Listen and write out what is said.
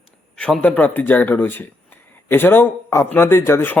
সন্তান প্রাপ্তির জায়গাটা রয়েছে। এছাড়াও আপনাদের যাদের